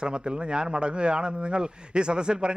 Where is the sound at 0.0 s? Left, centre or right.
Right.